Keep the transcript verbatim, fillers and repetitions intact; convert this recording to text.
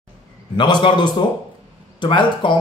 नमस्कार दोस्तों, ट्वेल्थ।